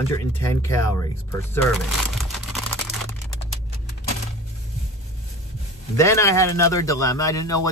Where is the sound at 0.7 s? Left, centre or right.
Left.